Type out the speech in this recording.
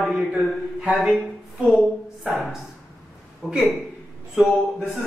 Quadrilateral having four sides. Okay, so this is